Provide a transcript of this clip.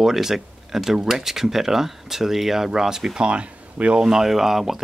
Board is a direct competitor to the Raspberry Pi. We all know what